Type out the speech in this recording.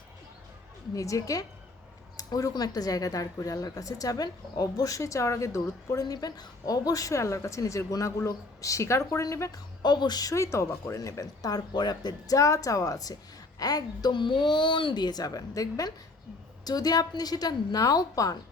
নিজেকে ওইরকম একটা জায়গায় দাঁড় করে আল্লাহর কাছে যাবেন। অবশ্যই চাওয়ার আগে দরুদ পড়ে নেবেন, অবশ্যই আল্লাহর কাছে নিজের গুণাগুলো স্বীকার করে নেবেন, অবশ্যই তওবা করে নেবেন। তারপরে আপনার যা চাওয়া আছে একদম মন দিয়ে যাবেন। দেখবেন যদি আপনি সেটা নাও পান।